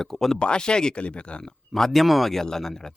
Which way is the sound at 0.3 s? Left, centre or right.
Left.